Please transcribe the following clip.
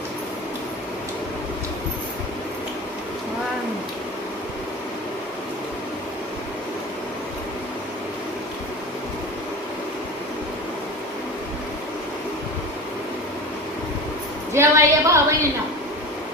जेवाय या भावा बहिणींना.